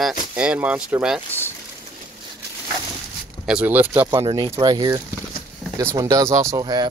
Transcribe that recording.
And Monster mats. As we lift up underneath right here, this one does also have